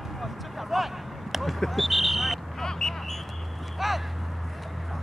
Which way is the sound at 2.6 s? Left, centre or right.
Centre.